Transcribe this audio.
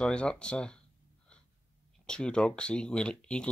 So is that two dogs eagerly